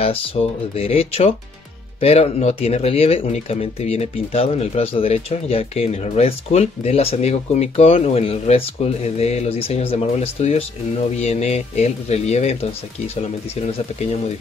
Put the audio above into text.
Brazo derecho, pero no tiene relieve, únicamente viene pintado en el brazo derecho, ya que en el Red Skull de la San Diego Comic Con o en el Red Skull de los diseños de Marvel Studios no viene el relieve. Entonces aquí solamente hicieron esa pequeña modificación.